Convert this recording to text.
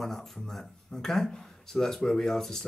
One up from that. Okay, so that's where we are to start.